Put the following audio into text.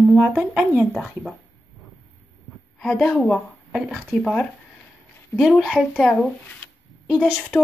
المواطن أن ينتخب. هذا هو الاختبار، ديروا الحل تاعو. إذا شفتوا.